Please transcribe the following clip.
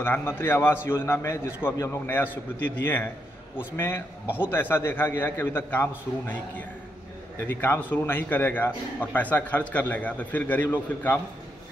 प्रधानमंत्री आवास योजना में जिसको अभी हम लोग नया स्वीकृति दिए हैं, उसमें बहुत ऐसा देखा गया कि अभी तक काम शुरू नहीं किया है। यदि काम शुरू नहीं करेगा और पैसा खर्च कर लेगा तो फिर गरीब लोग फिर काम।